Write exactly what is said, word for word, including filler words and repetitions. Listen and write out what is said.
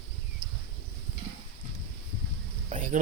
इकडं.